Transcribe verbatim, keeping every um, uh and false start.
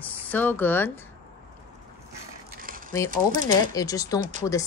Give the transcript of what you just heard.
So good. When you open it, you just don't put the